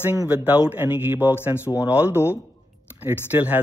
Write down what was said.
Without any gearbox and so on, although it still has